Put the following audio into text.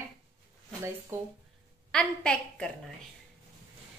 मतलब इसको अनपैक करना है।